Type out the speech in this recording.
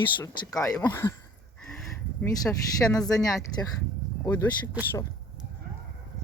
Мішу чекаємо. Міша ще на заняттях. Ой, дощик пішов.